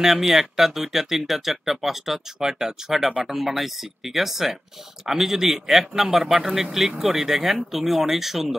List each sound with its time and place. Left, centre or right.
0.0 s speech: centre